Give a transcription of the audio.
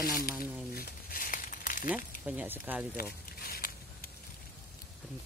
Namanya ini. Nah, banyak sekali tuh.